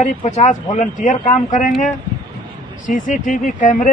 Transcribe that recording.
करीब 50 वॉलंटियर काम करेंगे। सीसीटीवी कैमरे।